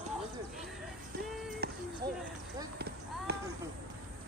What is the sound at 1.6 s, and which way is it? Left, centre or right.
Music, right.